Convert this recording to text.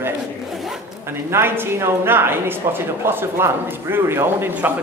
And in 1909, he spotted a plot of land his brewery owned in Trafford.